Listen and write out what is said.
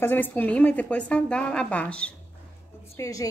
Fazer uma espuminha, mas depois dá abaixo. Despejei.